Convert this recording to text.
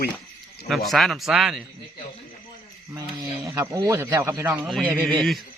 น้ำซา น้ำซานี่ แม่ครับ โอ้ แซ่บๆ ครับพี่น้อง โอ้ย พี่